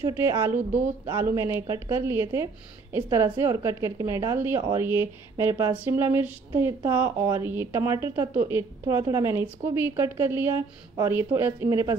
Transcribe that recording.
छोटे आलू, 2 आलू मैंने कट कर लिए थे इस तरह से और कट करके मैंने डाल दिया। और ये मेरे पास शिमला मिर्च था और ये टमाटर था, तो ये थोड़ा थोड़ा मैंने इसको भी कट कर लिया। और ये थोड़ा मेरे पास।